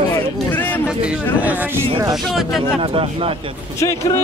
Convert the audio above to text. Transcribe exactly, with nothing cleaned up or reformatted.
Що це таке? Чи Крим?